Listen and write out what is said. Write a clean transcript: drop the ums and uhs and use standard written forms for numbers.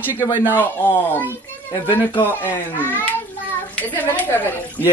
Chicken right now, in vinegar and... Is it vinegar already?